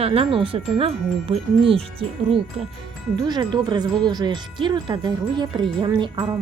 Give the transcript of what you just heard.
Наносити на губи, нігті, руки. Дуже добре зволожує шкіру та дарує приємний аромат.